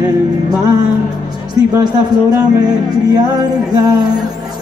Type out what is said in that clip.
Αίμα στην πάστα φλόρα μέχρι αργά.